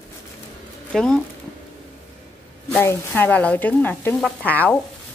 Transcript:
Trứng đây, hai ba loại trứng nè, trứng bắp thảo.